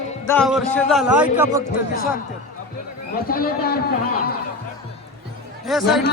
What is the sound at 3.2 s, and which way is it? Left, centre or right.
Speech, left.